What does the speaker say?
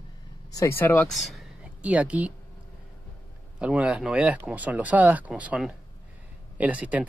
6 airbags y aquí algunas de las novedades como son los ADAS, como son el asistente.